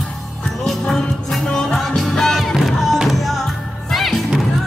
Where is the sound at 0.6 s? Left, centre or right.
Centre.